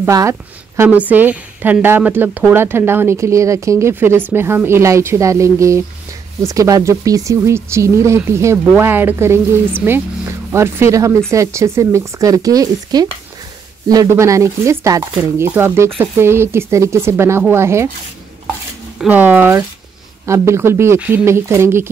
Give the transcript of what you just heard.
बाद हम उसे ठंडा, मतलब थोड़ा ठंडा होने के लिए रखेंगे। फिर इसमें हम इलायची डालेंगे। उसके बाद जो पीसी हुई चीनी रहती है वो ऐड करेंगे इसमें, और फिर हम इसे अच्छे से मिक्स करके इसके लड्डू बनाने के लिए स्टार्ट करेंगे। तो आप देख सकते हैं ये किस तरीके से बना हुआ है और आप बिल्कुल भी यकीन नहीं करेंगे कि।